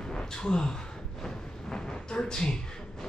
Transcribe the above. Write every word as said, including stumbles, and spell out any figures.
twelve, thirteen.